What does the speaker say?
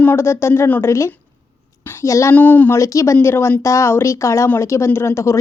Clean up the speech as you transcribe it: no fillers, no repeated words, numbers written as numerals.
ಮಾಡೋದಂತಂದ್ರೆ ನೋಡ್ರಿ, ಇಲ್ಲಿ ಎಲ್ಲನೂ ಮೊಳಕೆ ಬಂದಿರುವಂಥ ಅವ್ರಿಕಾಳು, ಮೊಳಕೆ ಬಂದಿರುವಂಥ ಹುರುಳಿ.